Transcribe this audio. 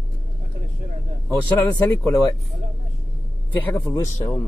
آخر الشارع ده. هو الشارع ده سالك ولا واقف؟ لا ماشي. في حاجة في الوش اهو.